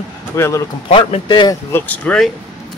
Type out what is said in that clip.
We got a little compartment there. It looks great.